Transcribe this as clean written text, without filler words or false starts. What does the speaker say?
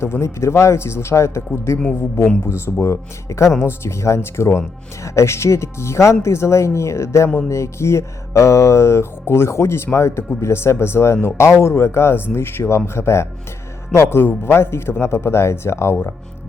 То вони підриваються і залишають таку димову бомбу за собою, яка наносить гігантський урон. Ще є такі гіганти зелені демони, які коли ходять, мають таку біля себе зелену ауру, яка знищує вам ХП. Ну а коли ви вбиваєте їх, то вона пропадає, ця аура.